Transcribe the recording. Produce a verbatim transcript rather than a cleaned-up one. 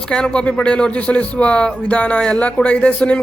Scan copy ಪಡೆಯಲು ಅರ್ಜಿ ಸಲ್ಲಿಸುವ ವಿಧಾನ ಎಲ್ಲ ಕೂಡ ಇದೆ. ಸೊ ನಿಮ್ಗೆ.